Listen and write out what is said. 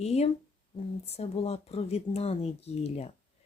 І це була провідна неділя.